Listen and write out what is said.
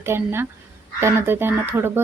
त्यांना. त्यानंतर त्यांना थोडं.